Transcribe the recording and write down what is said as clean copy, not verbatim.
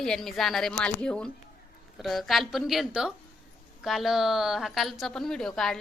आणि मी जाणार आहे माल घेऊन. तर काल पण गेलतो, काल हा कालचा पण व्हिडिओ काढला.